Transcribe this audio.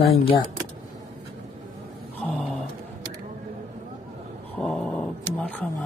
Langan. Xo'p. Xo'p, marhamat.